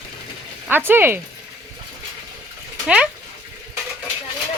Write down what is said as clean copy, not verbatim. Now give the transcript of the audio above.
আছে? হ্যাঁ।